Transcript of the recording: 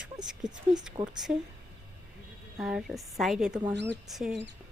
কিচমিচ করছে। আর সাইডে তোমার হচ্ছে।